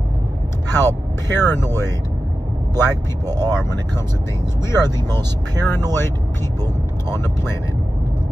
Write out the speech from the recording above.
How paranoid black people are when it comes to things. We are the most paranoid people on the planet.